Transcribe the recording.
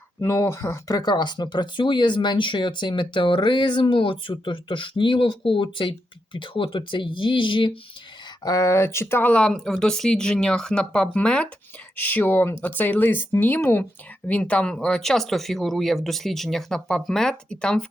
Ну, прекрасно працює, зменшує оцей метеоризм, оцю тошніловку, цей підход оцей їжі. Читала в дослідженнях на PubMed, що оцей лист німу, він там часто фігурує в дослідженнях на PubMed, і там.